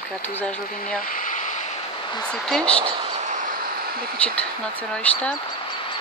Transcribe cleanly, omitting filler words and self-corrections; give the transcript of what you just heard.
Kell túlzásba vinni a díszítést, de kicsit nacionalistább.